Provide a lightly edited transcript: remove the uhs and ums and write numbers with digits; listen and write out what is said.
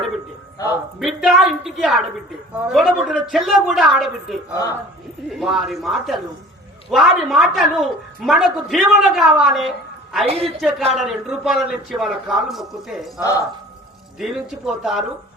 ఆడబిడ్డే, బిడ్డ ఇంటికి ఆడబిడ్డే, తోడబుట్టిన చెల్లె కూడా ఆడబిడ్డే. వారి మాటలు మనకు దీవెన కావాలి. 5 ఇచ్చే కాడ 2 రూపాయలు ఇచ్చి వాళ్ళ కాళ్ళు మొక్కితే దీవించిపోతారు.